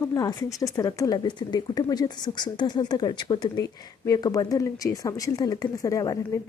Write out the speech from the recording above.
ఆశించిన స్థిరత్వం లభిస్తుంది. కుటుంబ జీవితం సుఖ సంతోషాలతో గడిచిపోతుంది. మీ యొక్క బంధువుల నుంచి సమస్యలు తలెత్తినా సరే వారన్నింటినీ.